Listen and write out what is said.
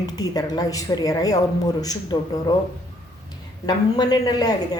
ಹೆಂಡ್ತಿ ಇದ್ದಾರಲ್ಲ ಐಶ್ವರ್ಯ ರಾಯ್, ಅವ್ರು 3 ವರ್ಷಕ್ಕೆ ದೊಡ್ಡವರು. ನಮ್ಮ ಮನೆಯಲ್ಲೇ ಆಗಿದೆ.